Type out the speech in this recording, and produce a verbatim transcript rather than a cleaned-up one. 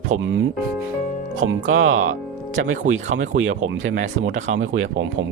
ผม ผมก็จะไม่คุยเขาไม่คุยกับผมใช่ไหมสมมติถ้าเขาไม่คุยกับผมผม